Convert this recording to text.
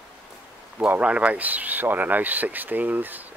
Well, round about, I don't know, 16,